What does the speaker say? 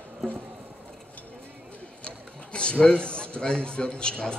12 3/4 Straf.